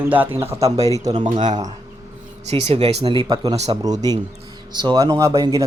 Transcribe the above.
Yung dating nakatambay rito ng mga sisiw guys, nalipat ko na sa brooding. So ano nga ba yung